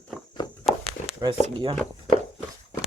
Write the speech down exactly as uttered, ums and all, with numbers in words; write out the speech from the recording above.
Press gear.